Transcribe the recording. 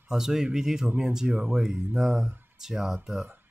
好，所以 VT 图面积为位移，那甲的。